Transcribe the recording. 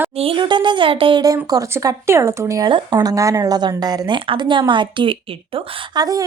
നീലൂട്ടന്റെ ചേട്ടയുടെയും കുറച്ച് കട്ടിയുള്ള തുണികൾ ഉണങ്ങാനുള്ളതുണ്ടായിരുന്നേ, അത് ഞാൻ മാറ്റി ഇട്ടു. അത്.